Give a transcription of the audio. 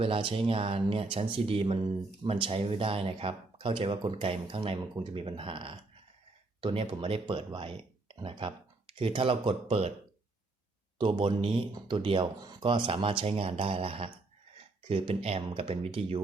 เวลาใช้งานเนี่ยชั้นซีดีมันใช้ไม่ได้นะครับ เข้าใจว่ากลไกมันข้างในมันคงจะมีปัญหา ตัวนี้ผมไม่ได้เปิดไว้นะครับ คือถ้าเรากดเปิด ตัวบนนี้ตัวเดียวก็สามารถใช้งานได้แล้วฮะ คือเป็นแอมป์กับเป็นวิทยุ